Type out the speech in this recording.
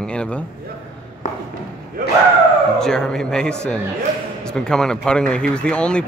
Innova. Jeremy Mason has been coming to Puttingle. He was the only